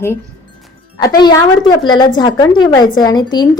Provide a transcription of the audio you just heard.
आता यावरती आपल्याला झाकण ठेवायचं आहे आणि 3